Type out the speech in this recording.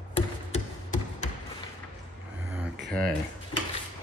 Okay.